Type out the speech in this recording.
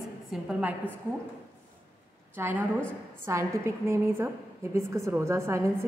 Simple microscope. China rose, scientific name is a Hibiscus rosa sinensis.